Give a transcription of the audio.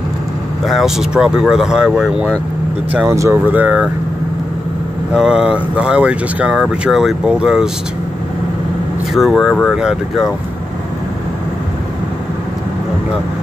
The house is probably where the highway went. The town's over there. The highway just kind of arbitrarily bulldozed through wherever it had to go. And